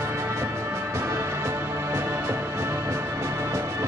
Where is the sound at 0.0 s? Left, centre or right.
Right.